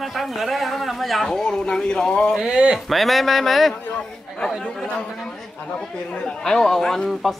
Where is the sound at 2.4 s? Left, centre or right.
Centre.